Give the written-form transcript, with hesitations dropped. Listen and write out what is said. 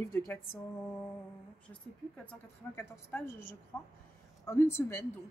Livre de 400, je sais plus, 494 pages, je crois, en une semaine. Donc.